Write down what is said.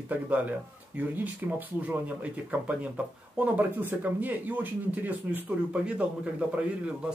И так далее, юридическим обслуживанием этих компонентов. Он обратился ко мне и очень интересную историю поведал. Мы когда проверили, у нас